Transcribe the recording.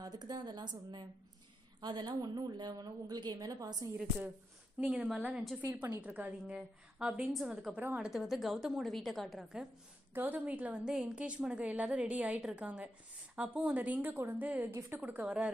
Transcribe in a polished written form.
அதுக்கு தான் அதெல்லாம் சொன்னேன். அதெல்லாம் ஒன்றும் இல்லை, உங்களுக்கு என் மேலே பாசம் இருக்குது, நீங்கள் இந்த மாதிரிலாம் நினச்சி ஃபீல் பண்ணிட்டு இருக்காதீங்க அப்படின்னு சொன்னதுக்கப்புறம் அடுத்து வந்து கௌதமோட வீட்டை காட்டுறாங்க. கௌதம் வீட்டில் வந்து என்கேஜ்மெண்ட்டுக்கு எல்லாரும் ரெடி ஆகிட்டு இருக்காங்க. அப்போது அந்த ரிங்கை கொண்டு வந்து கிஃப்ட் கொடுக்க வராரு.